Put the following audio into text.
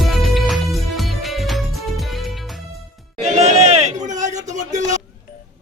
నాయకత్వం.